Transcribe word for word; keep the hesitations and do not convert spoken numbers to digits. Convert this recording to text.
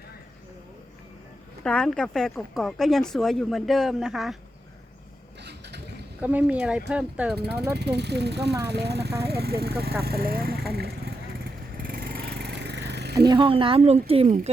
ร้านกาแฟกกอกก็ยังสวยอยู่เหมือนเดิมนะคะ ก็ไม่มีอะไรเพิ่มเติมเนาะรถลุงจิมก็มาแล้วนะคะแอดเบนก็กลับไปแล้วนะคะนี่ อันนี้ห้องน้ำลุงจิม